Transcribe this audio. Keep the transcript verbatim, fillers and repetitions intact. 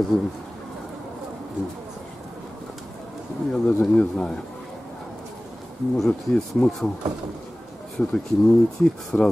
Я даже не знаю. Может, есть смысл все-таки не идти сразу.